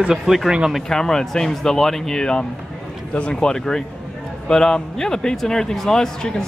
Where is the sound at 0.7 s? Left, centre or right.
Centre.